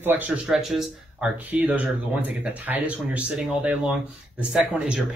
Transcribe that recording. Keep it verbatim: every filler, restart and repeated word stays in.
Flexor stretches are key. Those are the ones that get the tightest when you're sitting all day long. The second one is your